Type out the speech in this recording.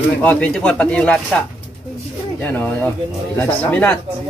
Oh, 24, pati yung napisa. Yan, oh. Ilabs minat.